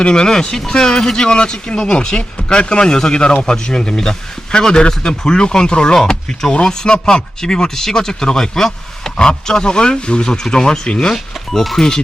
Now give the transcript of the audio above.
드리면은 시트 해지거나 찢긴 부분 없이 깔끔한 녀석이다라고 봐주시면 됩니다. 팔거 내렸을 땐 볼륨 컨트롤러, 뒤쪽으로 수납함 12V 시거잭 들어가 있고요. 앞좌석을 여기서 조정할 수 있는 walk-in.